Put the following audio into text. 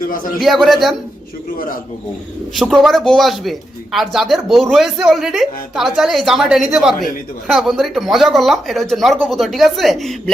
বিয়ে করে দেন। শুক্রবার আসবো বউ। শুক্রবারে বউ আসবে। আর যাদের বউ রয়েছে অলরেডি, তারা চাইলে এই জামাইটা নিতে পারবে। নিতে পারবে। হ্যাঁ বন্ধুরা, একটু মজা করলাম। এটা হচ্ছে নরকবুতর, ঠিক আছে?